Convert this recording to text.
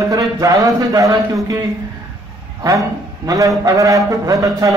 करें ज्यादा से ज्यादा, क्योंकि हम मतलब अगर आपको बहुत अच्छा।